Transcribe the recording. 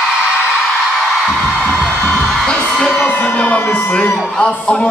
Přesně to jsem měl na mysli. A.